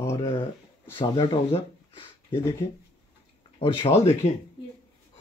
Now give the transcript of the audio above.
और सादा ट्राउज़र ये देखें और शॉल देखें।